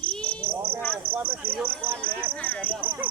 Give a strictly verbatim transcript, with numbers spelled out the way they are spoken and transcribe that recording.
แม่ว่ามันสิยุบก่อนนะ